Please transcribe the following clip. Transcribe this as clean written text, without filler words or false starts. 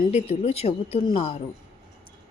పండితులు చెబుతున్నారు.